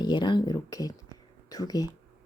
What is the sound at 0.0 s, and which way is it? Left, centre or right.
Speech, centre.